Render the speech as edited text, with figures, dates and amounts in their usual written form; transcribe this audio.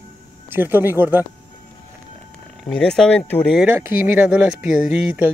¿Cierto, mi gorda? Mira esta aventurera aquí mirando las piedritas.